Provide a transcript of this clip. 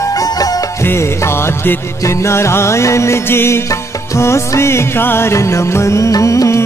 हे आदित्य नारायण जी हो स्वीकार नमन।